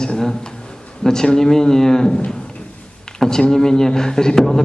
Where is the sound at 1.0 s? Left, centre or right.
Centre.